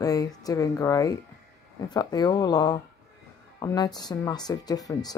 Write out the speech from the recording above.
Doing great. In fact, they all are. I'm noticing massive differences.